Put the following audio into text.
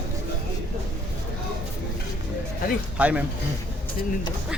Hi ma'am.